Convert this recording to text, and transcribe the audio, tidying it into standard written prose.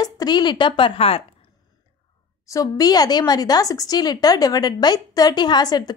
3 litre per hour. So B அதே மாதிரி தான் 60 litre divided by 30 hours.